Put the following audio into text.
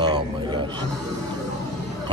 Oh my gosh.